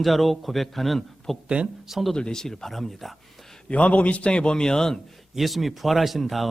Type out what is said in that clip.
자로 고백하는 복된 성도들 되시기를 바랍니다. 요한복음 20장에 보면 예수님이 부활하신 다음.